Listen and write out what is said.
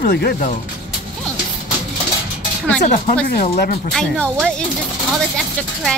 Really good though. Thanks. Come on, It's at 111%. I know. What is this? All this extra credit?